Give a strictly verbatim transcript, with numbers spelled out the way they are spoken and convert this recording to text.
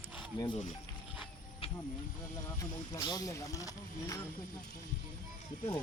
Main రోడ్లో. Main రోడ్లో కాకుండా ఇట్లా రోడ్ లేదా మనకు? మెయిన్ రోడ్కి? ఇట్లనే.